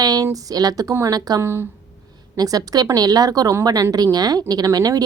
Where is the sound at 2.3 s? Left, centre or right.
Right.